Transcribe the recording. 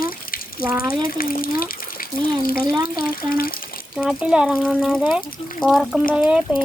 വാഴ തിന്നു, നീ എന്തെല്ലാം കേൾക്കണം. നാട്ടിലിറങ്ങുന്നത് ഓർക്കുമ്പോഴേ.